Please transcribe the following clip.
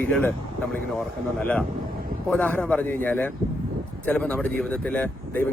നമ്മളിങ്ങനെ ഓർക്കുന്നത് നല്ലതാണ്. ഇപ്പോൾ ഉദാഹരണം പറഞ്ഞു കഴിഞ്ഞാൽ, ചിലപ്പോൾ നമ്മുടെ ജീവിതത്തിൽ ദൈവം